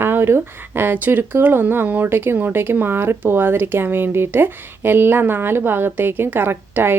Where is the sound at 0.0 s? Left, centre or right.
Right.